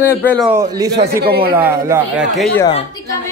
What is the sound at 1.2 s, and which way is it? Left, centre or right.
Speech, right.